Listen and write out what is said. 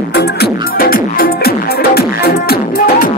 (no speech)